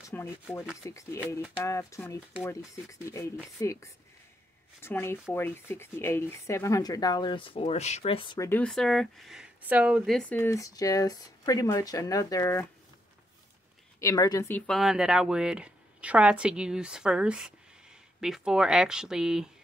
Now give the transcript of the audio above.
20, 40, 60, 85, 20, 40, 60, 86, 20, 40, 60, 80, $700 for stress reducer. So this is just pretty much another emergency fund that I would try to use first before actually